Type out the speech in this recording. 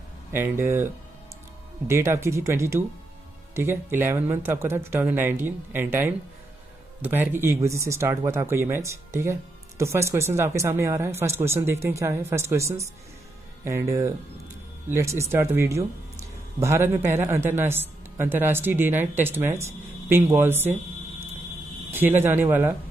And date आपकी थी 22, ठीक है, 11 मंथ आपका था 2019 एंड टाइम दोपहर की 1 बजे से स्टार्ट हुआ था आपका ये मैच, ठीक है। तो फर्स्ट क्वेश्चन आपके सामने आ रहा है। फर्स्ट क्वेश्चन देखते हैं क्या है first question and let's start the video. Bharat में पहला अंतर्राष्ट्रीय day night test match pink ball से खेला जाने वाला।